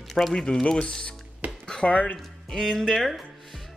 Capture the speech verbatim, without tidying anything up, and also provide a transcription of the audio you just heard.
Probably the lowest card in there.